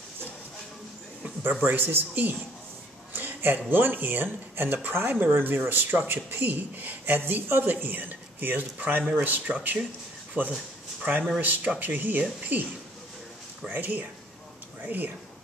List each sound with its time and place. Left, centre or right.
1.4 s speech: right
3.1 s a sound: right
3.7 s speech: right